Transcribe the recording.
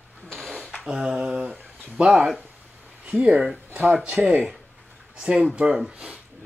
But here, ta che, same verb.